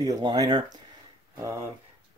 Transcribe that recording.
Liner.